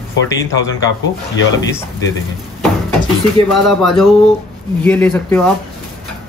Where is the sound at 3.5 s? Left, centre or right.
Centre.